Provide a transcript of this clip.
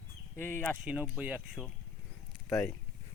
এই 80, 90, 100। তাই।